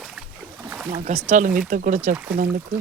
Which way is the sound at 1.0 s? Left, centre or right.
Right.